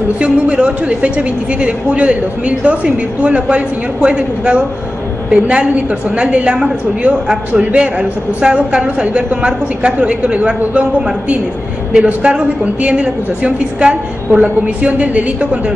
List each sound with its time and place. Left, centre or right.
0.2 s a woman's voice: right